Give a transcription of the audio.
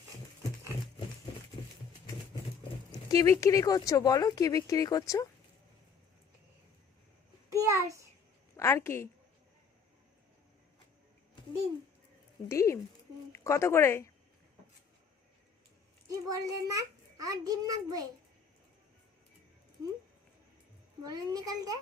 কি বিক্রি করছো বলো, কি বিক্রি করছো? পেঁয়াজ। আর কি? ডিম। ডিম কত করে? কি বললে না, আমার ডিম লাগবে। বলেন নিকালতে।